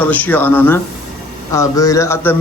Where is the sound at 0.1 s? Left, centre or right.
Centre.